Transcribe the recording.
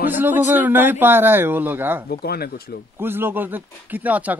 कुछ लोगों को नहीं पा रहा है वो लोग। हाँ, वो कौन है कुछ लोग? कुछ लोगों ने कितना अच्छा।